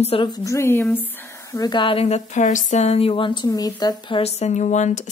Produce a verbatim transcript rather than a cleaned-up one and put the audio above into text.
Sort of dreams regarding that person. You want to meet that person, you want